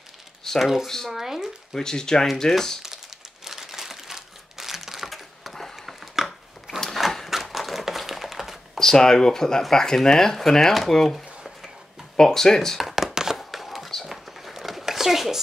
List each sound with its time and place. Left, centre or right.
0.6 s speech: centre
0.8 s speech: centre
1.1 s speech: centre
1.7 s speech: centre
3.4 s crumpling: centre
6.8 s a sound: centre
7.2 s typewriter: centre
8.7 s speech: centre
12.8 s a sound: centre
13.4 s a sound: centre